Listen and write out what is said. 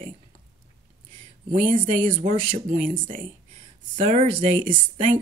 Wednesday is Worship Wednesday. Thursday is Thank